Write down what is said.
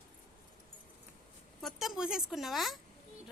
మొత్తం పూసేసుకున్నావా?